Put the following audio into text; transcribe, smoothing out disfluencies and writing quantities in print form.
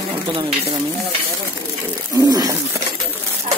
অল্প দামের ভিতরে আমি।